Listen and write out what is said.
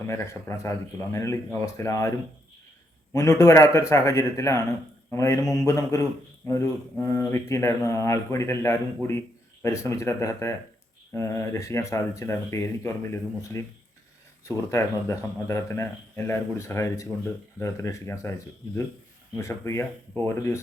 രക്ഷപ്പെടാൻ സാധിക്കുള്ളൂ. അങ്ങനെയുള്ള അവസ്ഥയിൽ ആരും മുന്നോട്ട് വരാത്തൊരു സാഹചര്യത്തിലാണ് നമ്മളതിന് മുമ്പ് നമുക്കൊരു വ്യക്തി ഉണ്ടായിരുന്നു. ആൾക്ക് വേണ്ടിയിട്ട് എല്ലാവരും കൂടി പരിശ്രമിച്ചിട്ട് അദ്ദേഹത്തെ രക്ഷിക്കാൻ സാധിച്ചിട്ടുണ്ടായിരുന്നു. പേരെനിക്ക് ഓർമ്മയില്ല. ഒരു മുസ്ലിം സുഹൃത്തായിരുന്നു അദ്ദേഹം. അദ്ദേഹത്തിനെ എല്ലാവരും കൂടി സഹകരിച്ചു കൊണ്ട് അദ്ദേഹത്തെ രക്ഷിക്കാൻ സാധിച്ചു. ഇത് നിമിഷപ്രിയ ഇപ്പോൾ ഓരോ ദിവസം.